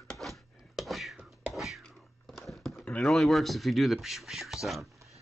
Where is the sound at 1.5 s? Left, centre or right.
Centre.